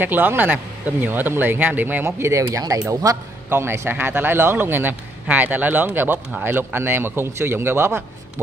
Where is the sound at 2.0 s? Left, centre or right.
Right.